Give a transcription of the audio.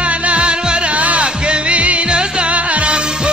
وەراکەوی نەزاران.